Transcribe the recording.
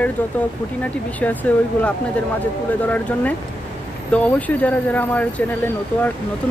যত খুঁটিনাটি বিষয় আছে ওইগুলো আপনাদের মাঝে তুলে ধরার জন্যে। তো অবশ্যই যারা যারা আমার চ্যানেলে নতুন।